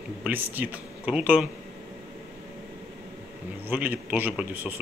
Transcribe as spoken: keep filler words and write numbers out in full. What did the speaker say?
Блестит круто. Выглядит тоже вроде все.